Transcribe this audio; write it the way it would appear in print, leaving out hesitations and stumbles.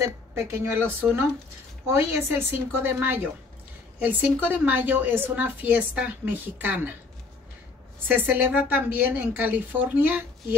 Pequeñuelos 1. Hoy es el 5 de mayo. El 5 de mayo es una fiesta mexicana. Se celebra también en California y